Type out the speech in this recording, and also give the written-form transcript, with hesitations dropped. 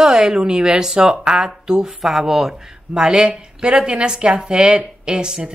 El universo a tu favor, ¿vale? Pero tienes que hacer ese